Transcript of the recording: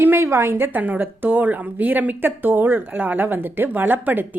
வலிமை வாய்ந்த தன்னோட தோள், வீரமிக்க தோள்களால் வந்துட்டு வளப்படுத்தி.